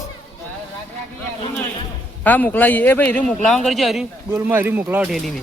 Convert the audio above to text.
હા, મોકલાઈએ. એ ભાઈ, હર્યું મોકલાવા કરજો. હર્યું ડોલમાં હર્યું મોકલાવો ઠેલીને.